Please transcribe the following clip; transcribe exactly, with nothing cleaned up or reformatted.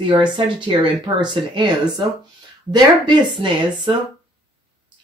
You're a Sagittarian person is, their business